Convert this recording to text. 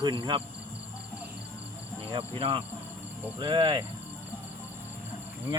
ขึ้นครับ นี่ครับพี่น้อง บกเลย